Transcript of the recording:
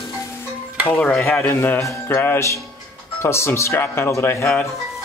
Puller I had in the garage, plus some scrap metal that I had.